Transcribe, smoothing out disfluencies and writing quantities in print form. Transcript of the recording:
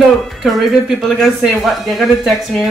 Caribbean people are gonna say what they're gonna text me.